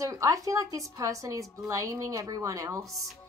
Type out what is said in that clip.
So I feel like this person is blaming everyone else.